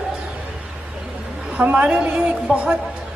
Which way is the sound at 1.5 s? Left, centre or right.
Right.